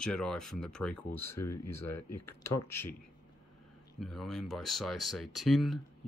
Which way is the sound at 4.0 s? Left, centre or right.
Centre.